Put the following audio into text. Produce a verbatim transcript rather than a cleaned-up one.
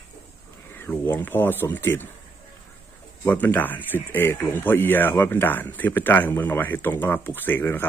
หลวงพ่อสมจิต วัดบันดาลศิษย์เอกหลวงพ่อเอียวัดบันดาลเทพเจ้าแห่งเมืองหนองไม้ไหตรงก็มาปลุกเสกเลยนะครับ